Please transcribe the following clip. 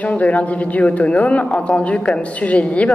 De l'individu autonome, entendu comme sujet libre.